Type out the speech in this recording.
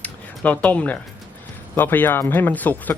เราต้มเนี่ย เราพยายามให้มันสุกสัก